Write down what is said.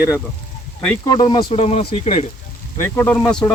ಇರೋದು. Trichoderma Pseudomonas ಈ ಕಡೆ ಇಡಿ. ಟ್ರೈಕೋಡರ್ಮಾ.